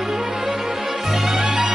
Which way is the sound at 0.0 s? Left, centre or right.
Centre.